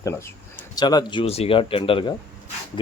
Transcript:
తినచ్చు. చాలా జ్యూసీగా, టెండర్గా.